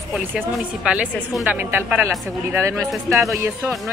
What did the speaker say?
Policías municipales es fundamental para la seguridad de nuestro estado y eso no